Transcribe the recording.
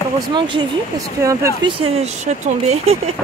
Heureusement que j'ai vu parce qu'un peu plus je serais tombée.